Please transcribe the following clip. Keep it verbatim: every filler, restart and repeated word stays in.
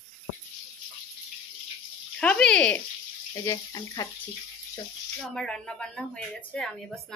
খাবে? এই যে আমি খাচ্ছি। চলো, আমার রান্না বান্না হয়ে গেছে, আমি এবার স্নান।